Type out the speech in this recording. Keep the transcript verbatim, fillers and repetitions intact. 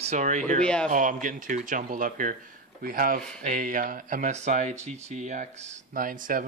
What So right here, do we have? Oh, I'm getting too jumbled up here. We have a uh, M S I G T X nine seventy.